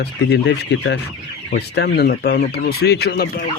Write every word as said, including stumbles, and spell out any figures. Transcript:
З-під індички теж ось темне, напевно, просвічу, напевно.